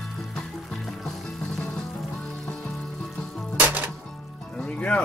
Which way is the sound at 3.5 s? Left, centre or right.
Right.